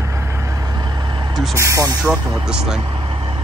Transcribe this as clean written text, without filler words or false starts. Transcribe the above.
Do some fun trucking with this thing.